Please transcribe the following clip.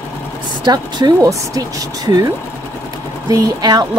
Stuck to or stitched to the outline.